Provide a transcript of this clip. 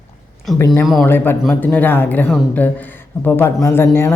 പിന്നെ മോളെ, പത്മത്തിനൊരാഗ്രഹമുണ്ട്. അപ്പോൾ പത്മം തന്നെയാണ്.